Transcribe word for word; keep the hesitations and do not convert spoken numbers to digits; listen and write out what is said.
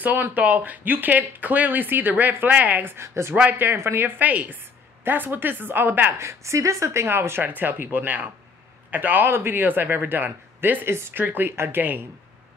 So enthralled, you can't clearly see the red flags that's right there in front of your face. That's what this is all about. See, this is the thing I always try to tell people now. After all the videos I've ever done, this is strictly a game.